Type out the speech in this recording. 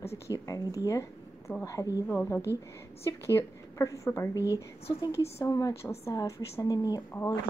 Was a cute idea. It's a little heavy little noogie. Super cute. Perfect for Barbie. So thank you so much, Alyssa, for sending me all of